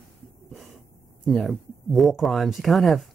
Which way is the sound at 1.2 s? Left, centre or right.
Centre.